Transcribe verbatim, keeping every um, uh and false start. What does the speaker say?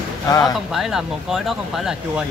À. Đó không phải là mồ côi, đó không phải là chùa.